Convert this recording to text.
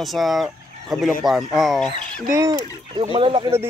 Sa kabilang farm. Oo. Hindi, yung malalaki na.